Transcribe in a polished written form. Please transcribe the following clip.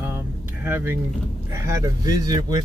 Having had a visit with